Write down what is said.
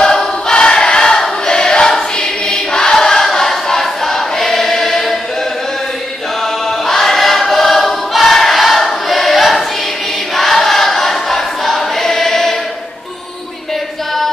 უყარაულე ომში მიმავალ ლაშქარსა. არა გოუყარაულე ომში მიმავალ ლაშქარსა. თუ ვინმე.